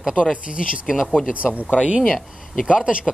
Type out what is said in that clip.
Которая физически находится в Украине, и карточка,